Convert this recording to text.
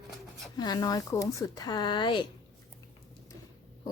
ฮานอยโค้งสุดท้าย